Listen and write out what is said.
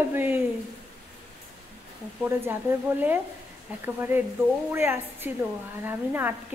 যাবে, উপরে যাবে বলে একেবারে দৌড়ে আসছিল, আর আমি না আটকে।